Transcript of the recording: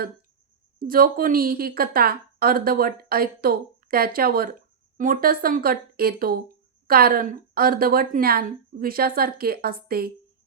जो कोणी ही कथा अर्धवट ऐकतो त्याच्यावर मोठं संकट येतो, कारण अर्धवट ज्ञान विषासारखे असते.